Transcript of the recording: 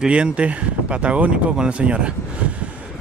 Cliente patagónico con la señora.